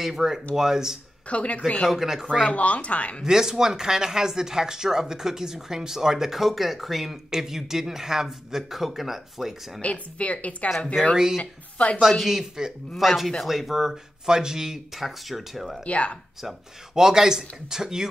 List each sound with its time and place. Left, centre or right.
0.0 s speech: centre
1.3 s speech: left
1.9 s speech: centre
2.4 s speech: left
3.3 s speech: centre
9.8 s speech: left
11.0 s speech: centre
12.0 s speech: centre
12.9 s speech: centre
15.8 s speech: left
16.9 s speech: centre